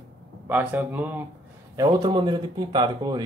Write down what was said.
Bastante, não, é outra maneira de pintar, de colorir.